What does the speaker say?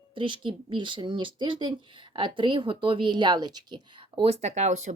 Трішки більше, ніж тиждень, три готові лялечки. Ось така ось.